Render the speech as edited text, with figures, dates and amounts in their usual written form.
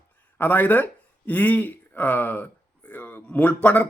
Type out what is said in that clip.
അതായത് ഈ മുൾപ്പടർ.